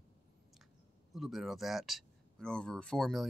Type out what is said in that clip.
A little bit of that, but over 4 million.